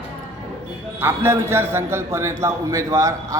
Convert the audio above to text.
आपल्या विचार संकल्पनेतला उमेदवार.